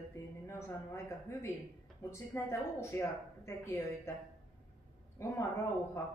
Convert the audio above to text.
Niin ne on saanut aika hyvin. Mutta sitten näitä uusia tekijöitä, Oma rauha.